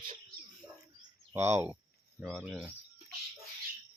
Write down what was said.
Wow, இங்க பாருங்க.